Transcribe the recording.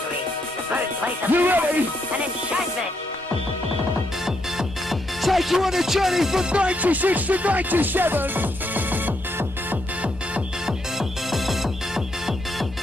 The birthplace of You ready? And enchantment. Take you on a journey from 96 to 97.